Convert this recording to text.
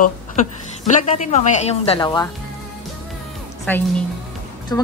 Vlog natin mamaya yung dalawa. Signing. So,